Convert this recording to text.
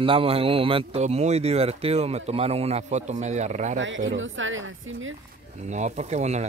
Andamos en un momento muy divertido. Me tomaron una foto media rara, pero Vaya, y no salen así, mira. No, porque bueno, la